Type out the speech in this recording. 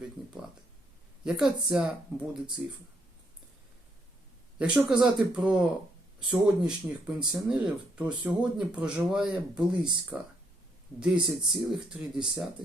Плати. Яка ця буде цифра? Якщо казати про сьогоднішніх пенсіонерів, то сьогодні проживає близько 10,3.